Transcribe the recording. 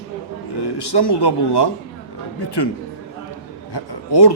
İstanbul'da bulunan bütün Ordu.